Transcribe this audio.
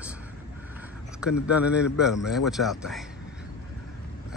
I couldn't have done it any better, man. What y'all think?